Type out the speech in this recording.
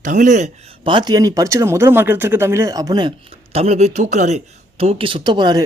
தமிழ் பாத்தியா, நீ பரீட்சையில் முதல் மார்க் எடுத்திருக்க தமிழ் அப்படின்னு தமிழை போய் தூக்குறாரு. தூக்கி சுத்த போகிறாரு.